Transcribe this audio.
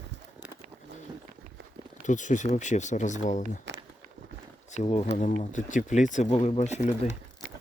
Тут щось взагалі все розвалено. Цілого нема. Тут теплиці були, бачу людей.